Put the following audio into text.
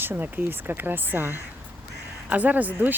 Київська краса. А зараз дощ.